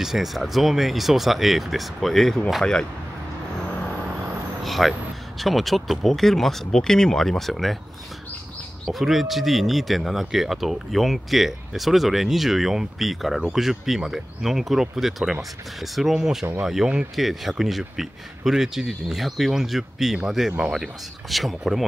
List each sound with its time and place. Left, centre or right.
0.0 s speech: centre
4.6 s a sound: centre
5.4 s speech: centre
8.9 s speech: centre